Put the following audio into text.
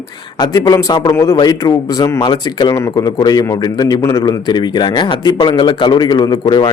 அத்திப்பழம் சாப்பிடும்போது வயிற்று உப்புசம், மலச்சிக்கல் நமக்கு வந்து குறையும் அப்படின்னு நிபுணர்கள் வந்து தெரிவிக்கிறாங்க. அத்திப்பழங்களில் கலோரிகள் வந்து குறைவாக